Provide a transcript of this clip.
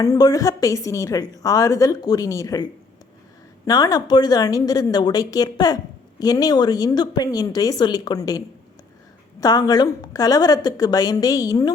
அன்பொழுகப் பேசினீர்கள், ஆறுதல் கூறினீர்கள். நான் அப்பொழுது அணிந்திருந்த உடைக்கேற்ப என்னை ஒரு இந்து பெண் என்றே சொல்லிக்கொண்டேன். தாங்களும் கலவரத்துக்கு பயந்தே இன்னும்.